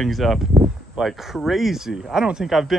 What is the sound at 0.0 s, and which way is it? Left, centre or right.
Speech, centre.